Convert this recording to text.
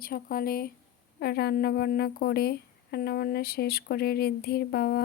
সকালে রান্নাবান্না শেষ করে ঋদ্ধির বাবা।